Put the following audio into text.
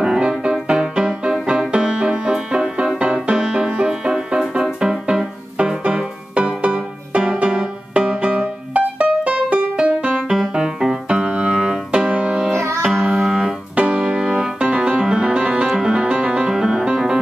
(no speech)